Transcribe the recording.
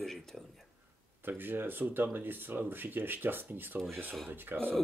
Neuvěřitelně. Takže jsou tam lidi zcela určitě šťastní z toho, že jsou teďka.